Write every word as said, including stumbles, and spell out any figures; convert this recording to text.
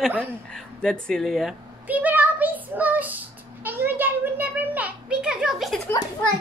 That's silly, yeah. We would all be smushed, and you and Daddy would never met because you'll be smushed like.